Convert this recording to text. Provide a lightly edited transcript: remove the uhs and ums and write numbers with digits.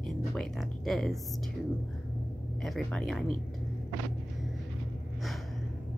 in the way that it is to everybody I meet.